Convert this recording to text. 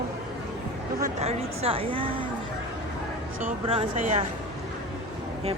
Look at the Aritzia. Ayan. Sobrang saya. Ayan.